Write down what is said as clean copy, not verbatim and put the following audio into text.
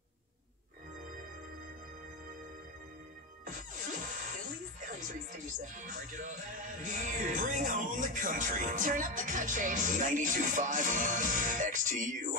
Philly's Country Station. Crank it up. Bring on the country. Turn up the country. 92.5 XTU.